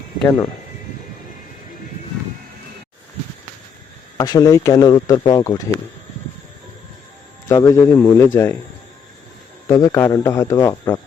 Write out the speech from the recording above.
কেন? আসলে এই কেনর উত্তর পাওয়া কঠিন। তবে যদি মূলে যায়, তবে কারণটা হয়তোবা অপ্রাপ্ত।